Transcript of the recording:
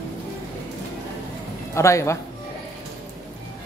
Ở đây hả bác?